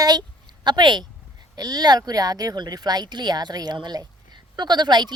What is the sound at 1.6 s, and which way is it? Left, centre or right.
Speech, right.